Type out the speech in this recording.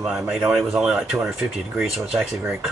I made on it was only like 250 degrees, so it's actually very